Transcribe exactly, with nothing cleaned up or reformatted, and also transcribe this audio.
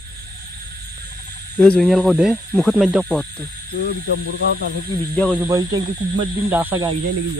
এই জৈনিয়াল কৌ দে, মুখত মাৰি দিয়ক পথটো। অ বিতম্বৰ কাষত নাথাকি বিদ্যা কৈছো, মই তেনেকে কোব মাৰি দিম, দা চা গাই লাগি।